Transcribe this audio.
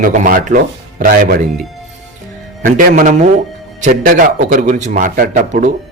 ఒక మాటలో రాయబడింది. అంటే మనము చెడ్డగా ఒకరి గురించి మాట్లాడేటప్పుడు